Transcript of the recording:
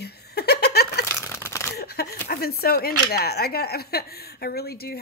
I've been so into that. I really do.